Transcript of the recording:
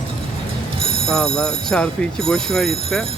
Vallahi çarpı 2 boşuna gitti.